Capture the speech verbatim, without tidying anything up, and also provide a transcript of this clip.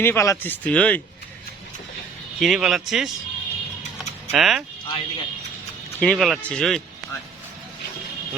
কিনি পালাচ্ছিস তুই? ওই কিনি পালাচ্ছিস? হ্যাঁ, কিনি পালাচ্ছিস ওই?